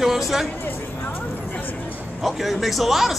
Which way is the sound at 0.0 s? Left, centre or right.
Centre.